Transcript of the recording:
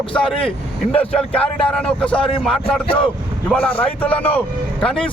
ఒకసారి industrial corridor అని ఒకసారి మాట్లాడుతూ ఇవాళ రైతులను కనీసం.